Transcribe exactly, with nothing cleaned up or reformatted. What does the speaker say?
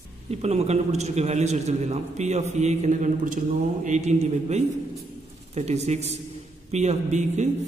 இப்போ நம்ம கண்டுபிடிச்சிருக்க வேல்யூஸ் எடுத்து எழுதலாம். பி ஆஃப் ஏக்கு என்ன கண்டுபிடிச்சிருந்தோம்? Eighteen divide by thirty six. P of பிக்கு.